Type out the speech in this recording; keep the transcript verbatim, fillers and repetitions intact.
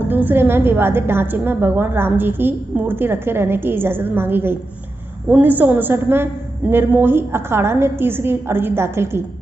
दूसरे में विवादित ढांचे में भगवान राम जी की मूर्ति रखे रहने की इजाज़त मांगी गई। उन्नीस सौ उनसठ में निर्मोही अखाड़ा ने तीसरी अर्जी दाखिल की।